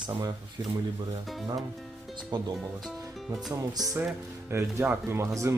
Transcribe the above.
Саме фірми Лібере нам сподобалось. На цьому все. Дякую магазину.